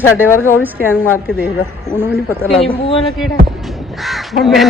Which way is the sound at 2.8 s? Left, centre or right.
Centre.